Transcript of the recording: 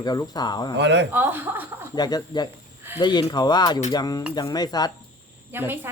กับลูกสาวนะ เอามาเลย อ๋อ อยากได้ยินเขาว่าอยู่ยังไม่ซัด ยังไม่ซัด